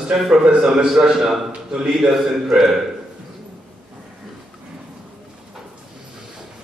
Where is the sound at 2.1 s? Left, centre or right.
Centre.